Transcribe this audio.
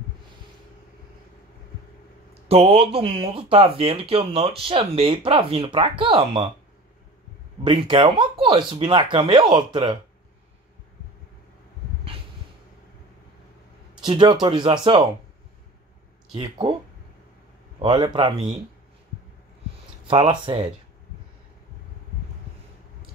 Todo mundo tá vendo que eu não te chamei pra vir pra cama. Brincar é uma coisa, subir na cama é outra. Te deu autorização? Kiko, olha pra mim. Fala sério.